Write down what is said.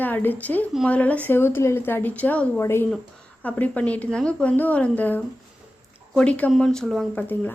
அடித்து, முதல்லலாம் செவுத்துல இழுத்து அடித்தா அது உடையணும், அப்படி பண்ணிகிட்டு இருந்தாங்க. இப்போ வந்து ஒரு அந்த கொடிக்கம்பம்னு சொல்லுவாங்க பார்த்தீங்களா?